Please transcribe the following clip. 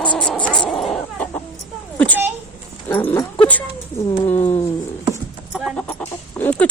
కూర్చో అమ్మ, కూర్చో. కూర్చో.